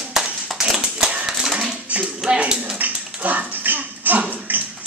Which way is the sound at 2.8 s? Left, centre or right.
Right.